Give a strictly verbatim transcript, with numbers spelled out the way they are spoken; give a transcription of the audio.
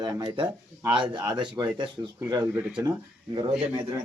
అయితే ఆదర్శ్ కూడా అయితే స్కూల్ కాడ వదిలిపెట్టొచ్చాను. ఇంకా రోజే మేము ఇద్దరం.